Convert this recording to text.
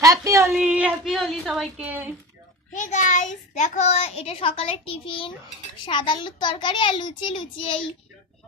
Happy Holi, happy Holi সবাইকে। Hey guys, দেখো এটা সকালের টিফিন, সাদা আলুর তরকারি আর লুচি। লুচি এই।